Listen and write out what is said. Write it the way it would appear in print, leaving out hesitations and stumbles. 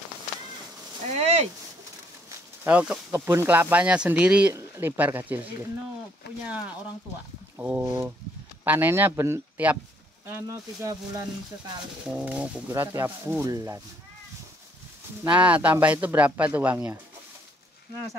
Hey. Kalau kebun kelapanya sendiri lebar kecil sedikit? Ini punya orang tua. Oh, panennya tiap 3 bulan sekali. Oh, kukira tiap bulan. Nah, tambah itu berapa tuh uangnya? Nah,